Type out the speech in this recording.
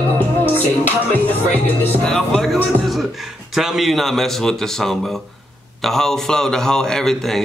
Satan come ain't afraid of this. I'm fucking with this one. Tell me you're not messing with this song, bro. The whole flow, the whole everything.